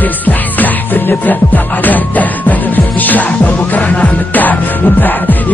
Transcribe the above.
سلاح سلاح في البلاد alerte، ما تنخير في الشعب وكرهنا من التعب ومن بعد.